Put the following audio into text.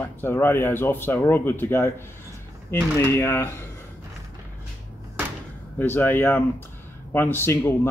So the radio's off, so we're all good to go. In the there's a one single